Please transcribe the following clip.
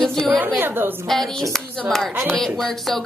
Do it with any Sousa March. It works so